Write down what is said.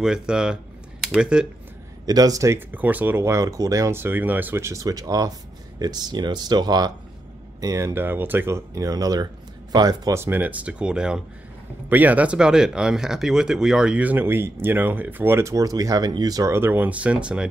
With it. It does take, of course, a little while to cool down, so even though I switch the switch off, it's, you know, it's still hot, and we'll take, you know, another 5+ minutes to cool down. But yeah, that's about it. I'm happy with it. We are using it. We, you know, for what it's worth, we haven't used our other one since, and I